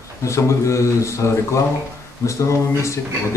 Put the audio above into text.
За рекламу на встановленому місці.